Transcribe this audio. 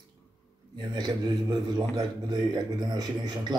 Nie wiem, jak ja będę wyglądał, jak będę miał 70 lat.